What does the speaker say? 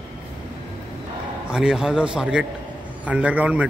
आणि हा जो स्वारगेट अंडरग्राऊंड.